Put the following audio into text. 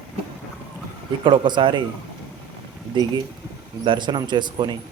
ఇక్కడ ఒకసారి దిగి దర్శనం చేసుకొని.